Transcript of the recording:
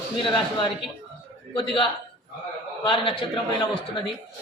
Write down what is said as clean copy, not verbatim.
మీనరాశి వారికి కొద్దిగా వారి నక్షత్రం పైన వస్తున్నది.